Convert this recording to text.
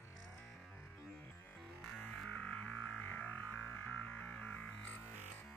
(no speech)